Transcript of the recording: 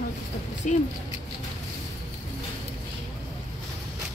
Nosotros te pusimos.